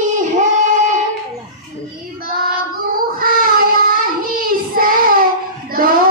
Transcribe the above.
হে। শিৱ গোসাঁই আহিছে।